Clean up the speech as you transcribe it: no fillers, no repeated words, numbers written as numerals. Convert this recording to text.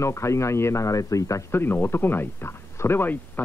の海岸へ流れ着いた一人の男がいた。それは一体。